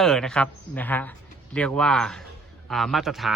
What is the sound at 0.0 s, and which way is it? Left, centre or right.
A woman's voice, centre.